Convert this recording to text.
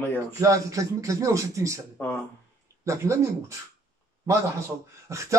360 سنة. لكن لم يموت. ماذا حصل؟